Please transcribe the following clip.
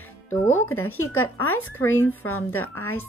또 그다음 he got ice cream from the ice